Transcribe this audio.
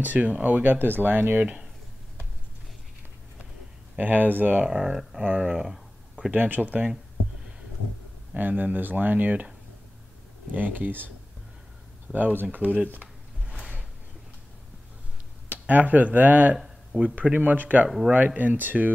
Oh, we got this lanyard. It has our credential thing, and then this lanyard, Yankees. So that was included. After that, we pretty much got right into.